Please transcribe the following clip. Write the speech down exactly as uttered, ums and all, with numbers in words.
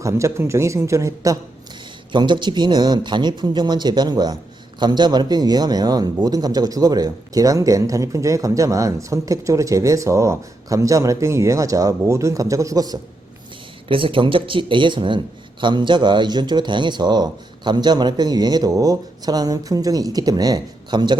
감자 품종이 생존했다. 경작지 B는 단일 품종만 재배하는 거야. 감자 마름병이 유행하면 모든 감자가 죽어버려요. 개량된 단일 품종의 감자만 선택적으로 재배해서 감자 마름병이 유행하자 모든 감자가 죽었어. 그래서 경작지 A에서는 감자가 유전적으로 다양해서 감자 마름병이 유행해도 살아남는 품종이 있기 때문에 감자가